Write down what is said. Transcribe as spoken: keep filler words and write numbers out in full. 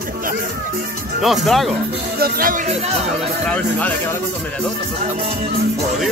Dos tragos. Dos tragos y no hay nada. No, dos tragos y no hay nada, hay que hablar con dos mediados, nosotros estamos jodidos.